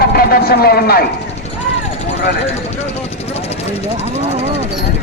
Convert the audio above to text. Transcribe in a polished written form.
ప్రదర్శనలో ఉన్నాయి.